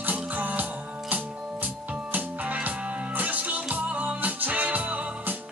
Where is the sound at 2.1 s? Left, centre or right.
Right.